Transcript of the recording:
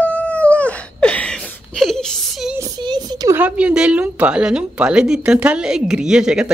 Sim, sim, sim, que o rabinho dele não para, não para de tanta alegria. Chega, tá.